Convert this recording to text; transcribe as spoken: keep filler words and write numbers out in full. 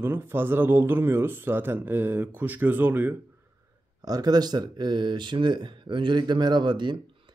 Bunu fazla doldurmuyoruz. Zaten e, kuş gözü oluyor. Arkadaşlar e, şimdi öncelikle merhaba diyeyim.